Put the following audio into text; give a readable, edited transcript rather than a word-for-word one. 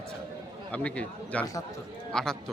আপনি কি জান? 78।